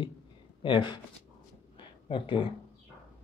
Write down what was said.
F. Okay.